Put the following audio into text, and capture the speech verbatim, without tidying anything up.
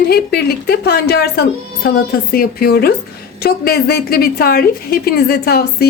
Hep birlikte pancar sal- salatası yapıyoruz. Çok lezzetli bir tarif. Hepinize tavsiye.